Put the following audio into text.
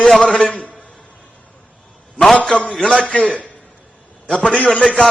அவர்களின் நோக்கம், இலக்கு. எப்படி வெள்ளைக்கார